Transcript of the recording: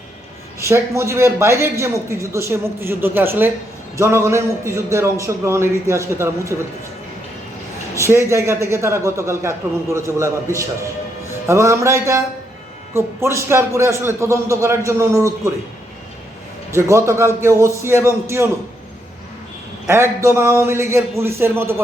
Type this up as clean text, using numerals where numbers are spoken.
শেখ মুজিবের বাইরের যে মুক্তিযুদ্ধ, সেই মুক্তিযুদ্ধকে আসলে জনগণের মুক্তিযুদ্ধের অংশগ্রহণের ইতিহাসকে তারা মুছে ফেলতেছে। সেই জায়গা থেকে তারা গতকালকে আক্রমণ করেছে বলে আমার বিশ্বাস। এবং আমরা এটা খুব পরিষ্কার করে আসলে তদন্ত করার জন্য অনুরোধ করি যে গতকালকে ওসি এবং টিওনো একদম আওয়ামী লীগের পুলিশের মতো।